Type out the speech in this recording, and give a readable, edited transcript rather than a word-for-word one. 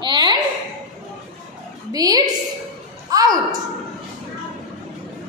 And beads out.